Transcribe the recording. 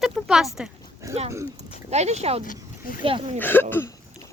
Попасти. Дайте ще одну. Мені попробуй.